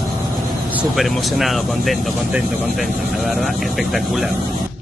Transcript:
Súper emocionado, contento, contento, contento. La verdad, espectacular.